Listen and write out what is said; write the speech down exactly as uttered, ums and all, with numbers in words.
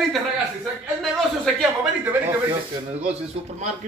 Venite, ragazzi, il negozio si chiama, venite, venite, venite. Ok, Ok, negozio supermarket.